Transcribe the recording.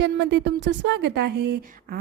किचनमध्ये तुमचं स्वागत आहे.